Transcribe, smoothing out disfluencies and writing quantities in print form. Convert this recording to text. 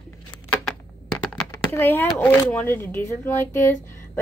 Because I have always wanted to do something like this, but